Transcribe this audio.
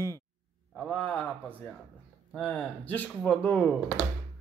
Olha lá, rapaziada. É, disco voador.